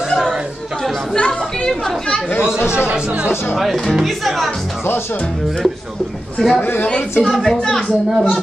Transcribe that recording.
Саша, Саша. Саша. Сега един поздрав за една.